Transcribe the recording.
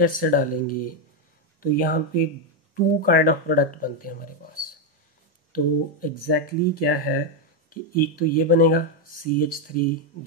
से डालेंगे तो यहाँ पे to kind of product बनते हैं हमारे पास। तो एग्जैक्टली क्या है कि एक तो ये बनेगा CH3।